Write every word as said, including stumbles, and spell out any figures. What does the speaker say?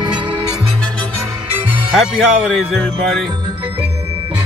Happy holidays, everybody.